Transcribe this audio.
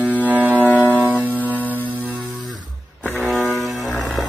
(no speech)